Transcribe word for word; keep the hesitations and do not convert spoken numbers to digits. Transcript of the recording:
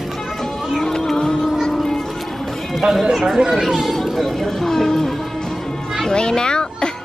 Laying out.